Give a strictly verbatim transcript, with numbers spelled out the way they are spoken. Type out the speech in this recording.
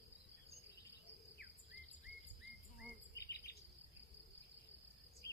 (no speech)